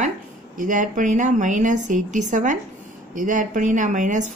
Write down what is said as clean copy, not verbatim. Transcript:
இதை ஆட் பண்ணினா -87, இதை ஆட் பண்ணினா மைனஸ்.